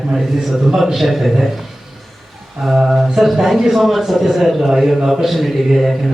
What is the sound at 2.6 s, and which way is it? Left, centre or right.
A man's voice, centre.